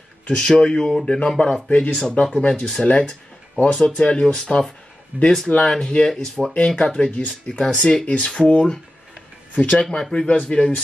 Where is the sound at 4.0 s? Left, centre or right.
Left.